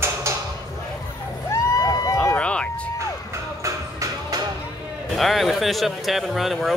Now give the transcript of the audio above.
All right. All right, we finished up the Tabin Run and we're